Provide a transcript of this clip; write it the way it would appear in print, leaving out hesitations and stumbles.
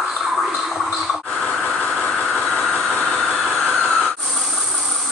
(no speech)